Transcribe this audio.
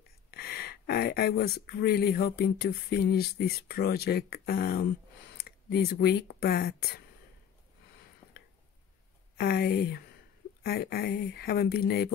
I was really hoping to finish this project this week, but I haven't been able.